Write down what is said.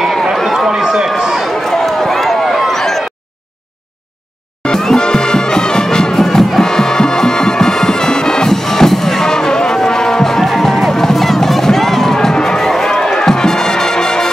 At the 26.